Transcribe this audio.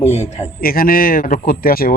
খাই। এখানে নাটক করতে আসে।